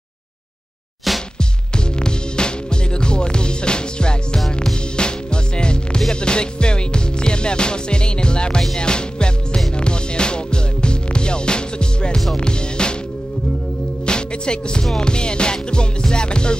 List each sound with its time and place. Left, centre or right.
2.0 s music: left
14.0 s music: left